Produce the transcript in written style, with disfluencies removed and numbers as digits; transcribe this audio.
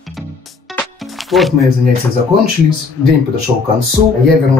Вот мои занятия закончились, день подошел к концу, я вернулся.